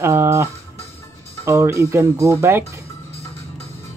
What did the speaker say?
or you can go back.